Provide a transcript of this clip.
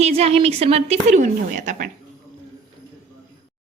हे जे आहे मिक्सरवरती फिरवून घेऊयात आपण.